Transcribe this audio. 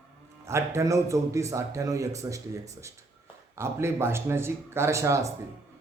9834986161. आपले भाषणाची कार्यशाळा असते.